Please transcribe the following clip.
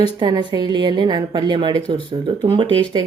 ದೇವಸ್ಥಾನ ಶೈಲಿಯಲ್ಲಿ ನಾನು ಪಲ್ಯ ಮಾಡಿ ತೋರಿಸೋದು. ತುಂಬ ಟೇಸ್ಟಿಯಾಗಿ.